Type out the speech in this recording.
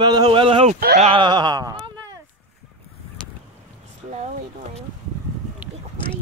Out of the hole, out of the hole. Ah. Almost. Slowly, Dwayne. Be quiet.